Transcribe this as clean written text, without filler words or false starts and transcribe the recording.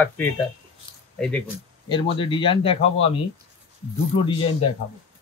এটা এই দেখুন, এর মধ্যে ডিজাইন দেখাবো আমি, দুটো ডিজাইন দেখাবো।